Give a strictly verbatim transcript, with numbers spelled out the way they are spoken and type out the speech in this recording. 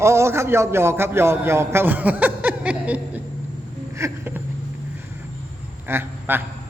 อ๋อครับหยอกหยอกครับหยอกหยอกครับ อ่ะไป